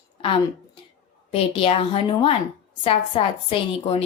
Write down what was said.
આમ પેટિયા હનુમાન સાક્ષાત સૈનિકોને.